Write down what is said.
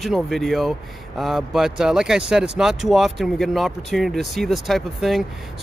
Original video, but like I said, it's not too often we get an opportunity to see this type of thing.